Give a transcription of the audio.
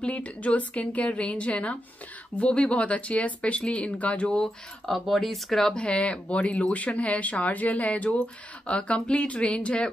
Complete जो skin care range है ना वो भी बहुत अच्छी है। स्पेशली इनका जो बॉडी स्क्रब है, बॉडी लोशन है, शावर जेल है, जो कंप्लीट रेंज है।